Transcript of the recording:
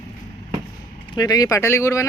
এটা কি পাটালি গুড় বানা?